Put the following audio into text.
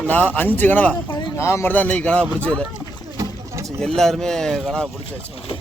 நான் 5 கனவா, நான் மட்டும் தான் இன்னைக்கு கனவா பிடிச்சதில்ல. எல்லாருமே கனவா பிடிச்சாச்சு.